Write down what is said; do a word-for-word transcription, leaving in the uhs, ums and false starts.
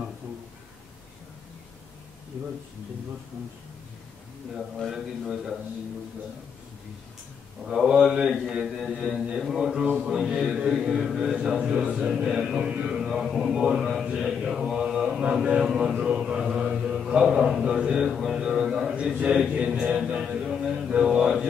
Gawale ke de jen je moto kunje de gyurbe chanchu sembe lomgyur na kumbo na je gyawala mame moto kana kakam dorje kunjur dang riche kine dang june dewa.